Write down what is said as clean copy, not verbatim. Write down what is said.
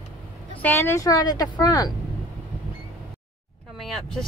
Santa's right at the front. Coming up to